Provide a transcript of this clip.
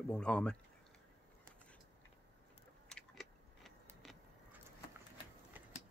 It won't harm me.